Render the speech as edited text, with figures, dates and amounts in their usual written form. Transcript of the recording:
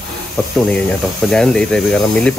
10 മണി കഴിഞ്ഞ കേട്ടോ. അപ്പോൾ ഞാൻ ലേറ്റ് ആയി പോയി. കാരണം മില്ലിൽ.